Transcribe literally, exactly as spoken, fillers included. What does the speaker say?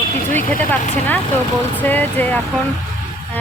কিছুই খেতে পারছে না, তো বলছে যে এখন।